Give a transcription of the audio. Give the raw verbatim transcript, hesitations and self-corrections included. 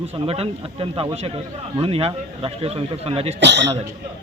संघटन अत्यंत आवश्यक आहे, म्हणून ह्या राष्ट्रीय स्वयंसेवक संघाची स्थापना झाली.